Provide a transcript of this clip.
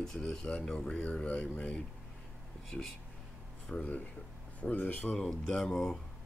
To this end over here that I made. It's just for this little demo.